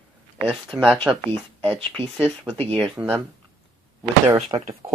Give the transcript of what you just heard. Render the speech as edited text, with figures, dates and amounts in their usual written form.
is to match up these edge pieces with the gears in them with their respective